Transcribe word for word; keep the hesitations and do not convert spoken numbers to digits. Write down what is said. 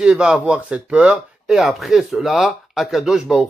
Va avoir cette peur, et après cela, Akadosh Baruch.